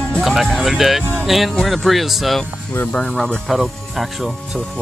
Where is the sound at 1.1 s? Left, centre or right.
Centre.